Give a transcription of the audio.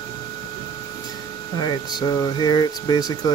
Alright, so here it's basically